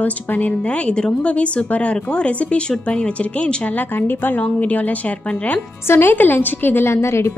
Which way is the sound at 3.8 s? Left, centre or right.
Left.